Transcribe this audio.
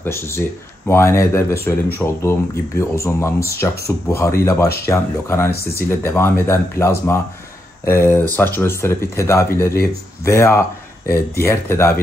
Sizi muayene eder ve söylemiş olduğum gibi ozonlanmış sıcak su buharıyla başlayan, lokal anesteziyle devam eden plazma, saç mezoterapi tedavileri veya diğer tedavi.